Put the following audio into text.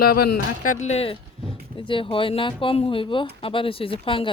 আবার না কাটলে যে হয় না, কম হইব। আবার হচ্ছে যে ফাঙ্গাস।